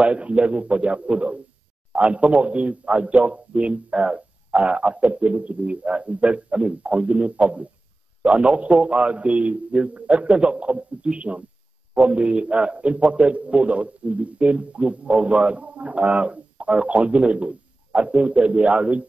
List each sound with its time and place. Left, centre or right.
0.0 s a man's voice: right